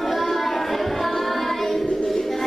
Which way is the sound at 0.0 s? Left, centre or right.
Centre.